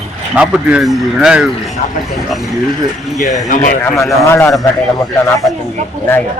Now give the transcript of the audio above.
45 விநாயகர் அங்கே இருக்கு. ஆமாம், நம்மாழ்வார்பேட்டையில் மட்டும் 45 விநாயகர்.